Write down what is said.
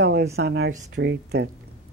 Fellas on our street that